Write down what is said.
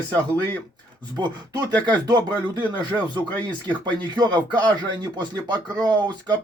Досягли. Тут якась добра людина, жев з українських панікерів, каже, вони після Покровська.